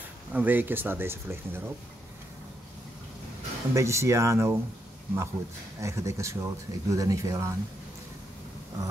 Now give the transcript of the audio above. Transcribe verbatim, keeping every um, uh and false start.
Een weekje staat deze verlichting erop. Een beetje cyano, maar goed, eigen dikke schuld. Ik doe er niet veel aan.